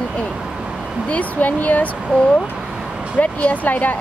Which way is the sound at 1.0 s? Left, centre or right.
Left.